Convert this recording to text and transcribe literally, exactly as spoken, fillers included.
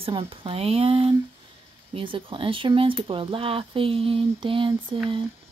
Someone playing musical instruments. People are laughing, dancing.